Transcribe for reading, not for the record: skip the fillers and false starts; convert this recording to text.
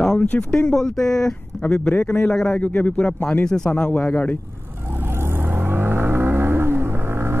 Down shifting बोलते। अभी break नहीं लग रहा है क्योंकि अभी पूरा पानी से सना हुआ है गाड़ी।